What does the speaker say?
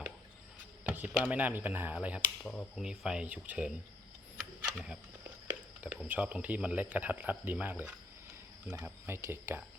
แต่คิดว่าไม่น่ามีปัญหาอะไรครับ เพราะว่าพวกนี้ไฟฉุกเฉิน นะครับ แต่ผมชอบตรงที่มันเล็กกระทัดรัดดีมากเลย นะครับ ไม่เกะกะ